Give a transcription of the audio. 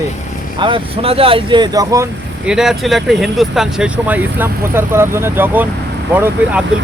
আর শোনা যায় যে যখন এটা ছিল একটা হিন্দুস্তান, সেই সময় ইসলাম প্রচার করার জন্য যখন বড় পীর আব্দুল